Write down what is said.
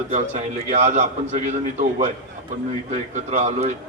त्यावेळेस सांगितलं की आज आपण सगळेजण इथं उभा आहे, आपण इथं एकत्र आलोय.